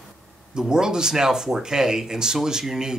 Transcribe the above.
The world is now 4K, and so is your new